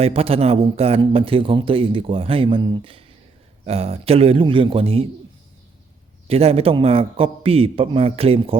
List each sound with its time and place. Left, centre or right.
0.0 s speech: right
6.2 s speech: right